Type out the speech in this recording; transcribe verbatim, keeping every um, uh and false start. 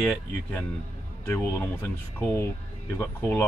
You can do all the normal things for call. You've got call.